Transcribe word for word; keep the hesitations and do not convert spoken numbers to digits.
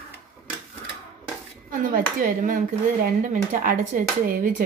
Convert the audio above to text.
ഒന്ന് വറ്റി വരുമ്പോൾ നമുക്കിത് രണ്ട് മിനിറ്റ് അടച്ചു വെച്ച് വേവിച്ചെടുക്കാം.